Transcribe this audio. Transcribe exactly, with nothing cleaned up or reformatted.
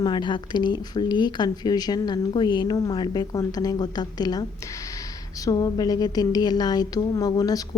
ಮಾಡಿ ಹಾಕ್ತೀನಿ. Fully confusion, ನನಗೂ ಏನು ಮಾಡಬೇಕು ಅಂತಲೇ ಗೊತ್ತಾಗ್ತಿಲ್ಲ. ಸೊ ಬೆಳಗ್ಗೆ ತಿಂಡಿ ಎಲ್ಲ ಆಯಿತು. ಮಗುನ ಸ್ಕೂಲ್.